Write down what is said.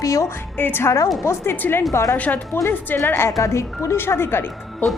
এছাড়াও উপস্থিত ছিলেন বারাসাত পুলিশ জেলার একাধিক পুলিশ আধিকারিক।